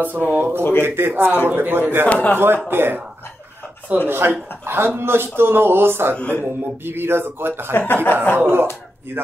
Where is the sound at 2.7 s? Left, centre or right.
Right.